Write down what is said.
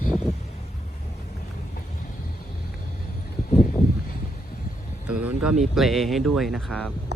ตรงนู้นก็มีเปลให้ด้วยนะครับ